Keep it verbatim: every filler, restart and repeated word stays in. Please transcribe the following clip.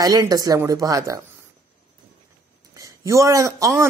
Silent असल्यामुळे पाहता. You are an.